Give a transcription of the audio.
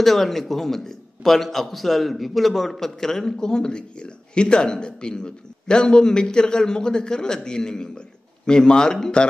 උපදවන්නේ කොහොමද? උපන් අකුසල් විපුල බවට පත් කරගන්නේ කොහොමද කියලා හිතන්න පින්වතුනි. දැන් ඔබ මෙච්චර කල් මොකද කරලා තියෙන්නේ මෙඹට? මේ මාර්ගය.